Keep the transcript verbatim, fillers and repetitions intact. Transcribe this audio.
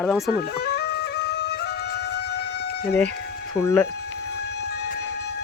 താമസമൊന്നുമില്ല. അതെ, ഫുള്ള്.